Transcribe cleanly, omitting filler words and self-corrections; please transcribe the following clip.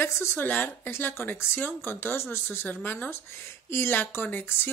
Plexo solar es la conexión con todos nuestros hermanos y la conexión.